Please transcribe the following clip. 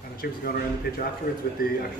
And in terms of going around the pitch afterwards with the actual